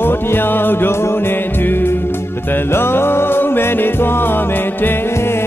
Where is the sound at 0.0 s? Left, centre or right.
Left.